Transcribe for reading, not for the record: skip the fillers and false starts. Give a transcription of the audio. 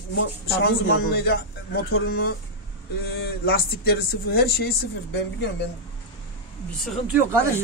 Şanzımanlıyla motorunu, lastikleri sıfır, her şeyi sıfır. Ben biliyorum ben. Bir sıkıntı yok kardeş.